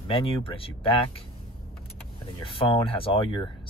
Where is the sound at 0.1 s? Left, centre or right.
Centre.